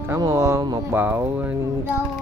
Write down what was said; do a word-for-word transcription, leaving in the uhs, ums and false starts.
Có mua một bộ.